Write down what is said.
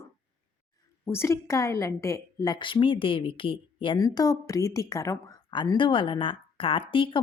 ఉసిరికాయలంటే లక్ష్మీదేవికి ఎంతో ప్రీతికరం. అందువలన కార్తీక.